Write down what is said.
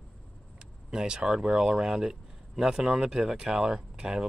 Nice hardware all around it. Nothing on the pivot collar. Kind of a